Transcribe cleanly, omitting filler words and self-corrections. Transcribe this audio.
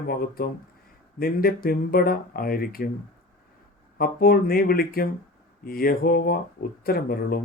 മഹത്വം നിന്റെ പിമ്പട ആയിരിക്കും. അപ്പോൾ നീ വിളിക്കും, യഹോവ ഉത്തരമരുളും.